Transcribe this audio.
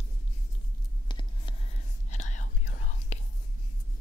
And I hope you're okay.